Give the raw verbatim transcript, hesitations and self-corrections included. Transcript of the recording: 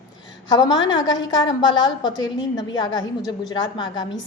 હવામાન આગાહીકાર અંબાલાલ પટેલની નવી આગાહી મુજબ ગુજરાતમાં આગામી